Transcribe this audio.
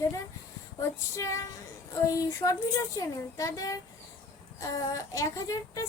যাদের হচ্ছে ওই short video channel, তাদের 1000টা।